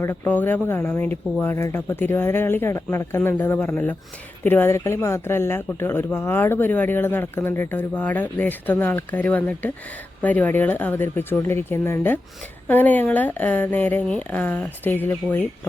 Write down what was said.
അവിടെ പ്രോഗ്രാം കാണാൻ വേണ്ടി പോവുകയാണ് കേട്ടോ. അപ്പോൾ തിരുവാതിരക്കളി നടക്കുന്നുണ്ടെന്ന് പറഞ്ഞല്ലോ. തിരുവാതിരക്കളി മാത്രമല്ല, കുട്ടികൾ ഒരുപാട് പരിപാടികൾ നടക്കുന്നുണ്ട് കേട്ടോ. ഒരുപാട് ദേശത്തുനിന്ന് ആൾക്കാർ വന്നിട്ട് പരിപാടികൾ അവതരിപ്പിച്ചുകൊണ്ടിരിക്കുന്നുണ്ട്. അങ്ങനെ ഞങ്ങൾ നേരെ ഇനി സ്റ്റേജിൽ പോയി.